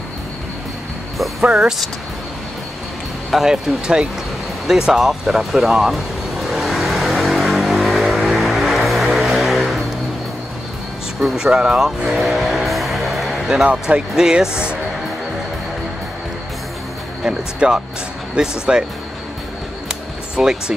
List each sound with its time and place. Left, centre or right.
1.5 s speech: centre
3.3 s speech: centre
3.8 s speech: centre
4.6 s music: centre
11.1 s vehicle: centre
14.1 s speech: centre
17.2 s speech: centre
19.9 s music: centre